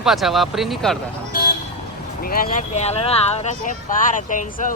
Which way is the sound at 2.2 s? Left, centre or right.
Left.